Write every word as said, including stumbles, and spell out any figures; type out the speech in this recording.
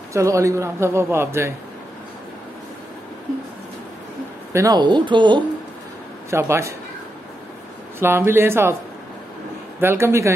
चलो अली इमरान साहब, अब आप जाएं। पहनाओ, उठो, शाबाश। सलाम भी लें साथ, welcome भी कहें।